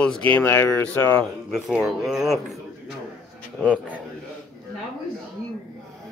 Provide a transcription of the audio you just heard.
Game that I ever saw before. Well, look. Look. That was you.